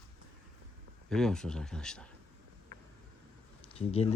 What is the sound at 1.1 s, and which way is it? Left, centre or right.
Speech, centre.